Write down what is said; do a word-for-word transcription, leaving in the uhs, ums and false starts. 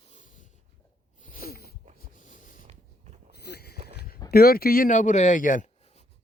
Diyor ki yine buraya gel.